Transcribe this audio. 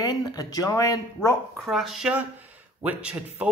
A giant rock crusher which had